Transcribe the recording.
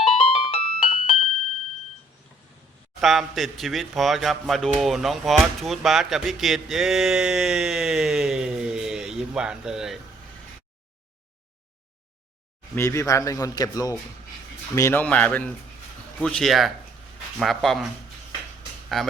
ตามติดชีวิตพอสครับ มาดูน้องพอสชูดบาสกับพี่กิตเย้ ยิ้มหวานเลย มีพี่พันธ์เป็นคนเก็บลูก มีน้องหมาเป็นผู้เชียร์ หมาปอม